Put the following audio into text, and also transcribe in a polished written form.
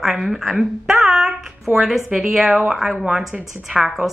I'm back. For this video, I wanted to tackle